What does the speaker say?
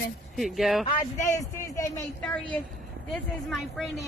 Here you go. Today is Tuesday, May 30th. This is my friend.